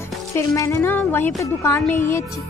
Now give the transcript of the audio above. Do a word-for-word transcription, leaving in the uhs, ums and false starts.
फिर मैंने ना वहीं पे दुकान में ये।